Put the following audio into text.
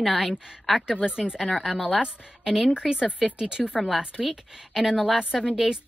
Active listings in our MLS, an increase of 52 from last week. And in the last 7 days,